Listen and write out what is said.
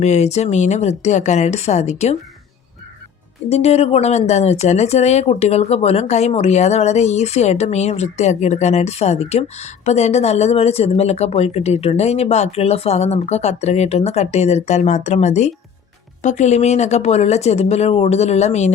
ഉപയോഗിച്ച് മീൻ വൃത്തിയാക്കാനായിട്ട് സാധിക്കും. ഇതിന്റെ ഒരു ഗുണം എന്താണെന്ന് വെച്ചാൽ ചെറിയ കുട്ടികൾക്ക് പോലും കൈ മുറിയാതെ വളരെ ഈസി ആയിട്ട് മീൻ വൃത്തിയാക്കി എടുക്കാനായിട്ട് സാധിക്കും. അപ്പോൾ അതിന്റെ നല്ലതുപോലെ ചെതുമ്പലൊക്കെ പോയി കിട്ടിയിട്ടുണ്ട്. ഇനി ബാക്കിയുള്ള ഭാഗം നമുക്ക് കത്രികയിട്ടൊന്ന് കട്ട് ചെയ്തെടുത്താൽ മാത്രം മതി. ഇപ്പോൾ കിളിമീനൊക്കെ പോലുള്ള ചെതുമ്പൽ കൂടുതലുള്ള മീൻ.